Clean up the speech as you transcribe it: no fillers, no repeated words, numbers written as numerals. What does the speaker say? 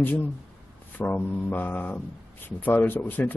Engine from some photos that were sent to